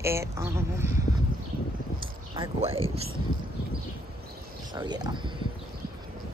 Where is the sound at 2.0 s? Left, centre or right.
Right.